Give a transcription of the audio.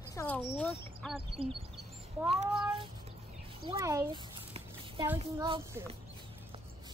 So look at the far way that we can go through.